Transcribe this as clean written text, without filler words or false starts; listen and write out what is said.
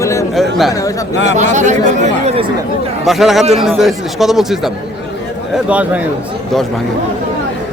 না, বাসা রাখার জন্য নিতে চাইছিলিস। কত বলছিস দাম? 10 ভাঙে। 10 ভাঙে।